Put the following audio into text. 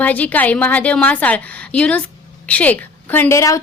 Kale, Mahadev Masal, Yunus Shaikh, Khanderao.